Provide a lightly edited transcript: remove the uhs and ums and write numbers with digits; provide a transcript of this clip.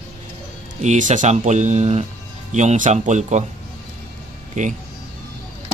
Isa-sample yung sample ko. Okay.